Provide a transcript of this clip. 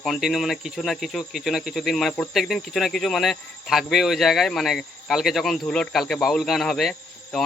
Continue মানে কিছু না কিছু, কিছু না কিছু দিন, মানে প্রত্যেক দিন কিছু না কিছু মানে থাকবে ওই জায়গায়। মানে কালকে যখন ধুলট, কালকে বাউল গান হবে। তো।